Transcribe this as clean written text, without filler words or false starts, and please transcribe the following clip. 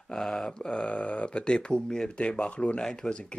ប្រទេសភូមាប្រទេសរបស់ខ្លួនឯងធ្វើសង្គ្រាម។